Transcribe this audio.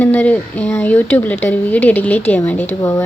ഇന്നൊരു യൂട്യൂബിലിട്ടൊരു video delete ചെയ്യാൻ വേണ്ടിയിട്ട് പോവുക.